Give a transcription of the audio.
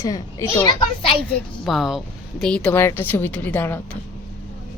এই তো। এইরকম সাইজের। বাও, দেখি তোমার একটা ছবি তুলি, দাঁড়াও তো।